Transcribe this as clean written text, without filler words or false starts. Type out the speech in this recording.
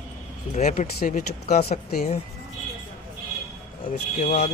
Rapid से भी चिपका सकते हैं। अब इसके बाद।